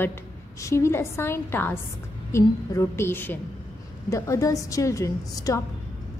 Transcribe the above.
But she will assign tasks in rotation. The other children stop.